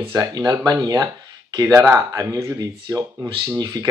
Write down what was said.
In Albania che darà, a mio giudizio, un significativo